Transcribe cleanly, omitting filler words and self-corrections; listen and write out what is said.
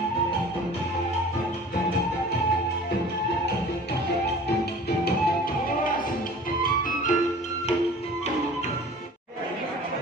(no speech)